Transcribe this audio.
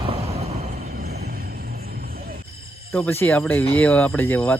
તો પછી આપણે જે વાત.